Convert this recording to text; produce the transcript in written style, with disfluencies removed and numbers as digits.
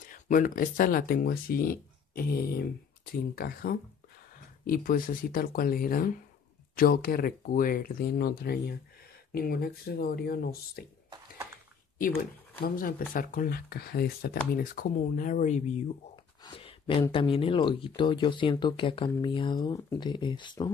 Bueno, esta la tengo así, sin caja. Y pues así tal cual era. Yo que recuerde, no traía ningún accesorio, no sé. Y bueno, vamos a empezar con la caja de esta. También es como una review. Vean, también el loguito yo siento que ha cambiado de esto.